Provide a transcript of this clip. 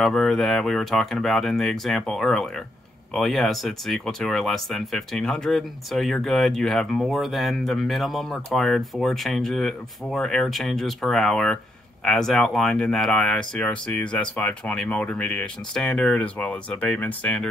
Scrubber that we were talking about in the example earlier? Well, yes, it's equal to or less than 1500, so you're good. You have more than the minimum required four air changes per hour, as outlined in that IICRC's S520 mold remediation standard, as well as abatement standard.